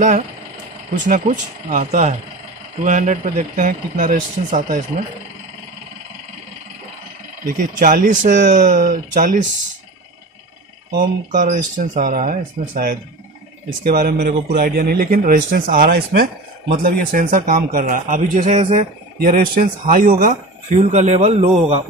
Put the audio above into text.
कुछ ना कुछ आता है। 200 पे देखते हैं कितना रेजिस्टेंस आता है इसमें। देखिए 40 ओम का रेजिस्टेंस आ रहा है इसमें शायद। इसके बारे में मेरे को पूरा आइडिया नहीं, लेकिन रेजिस्टेंस आ रहा है इसमें, मतलब ये सेंसर काम कर रहा है। अभी जैसे जैसे ये रेजिस्टेंस हाई होगा, फ्यूल का लेवल लो होगा।